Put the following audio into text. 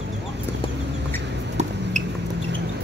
(no speech)